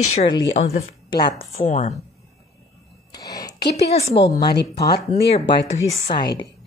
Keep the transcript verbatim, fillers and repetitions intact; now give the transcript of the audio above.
Leisurely on the platform, keeping a small money pot nearby to his side.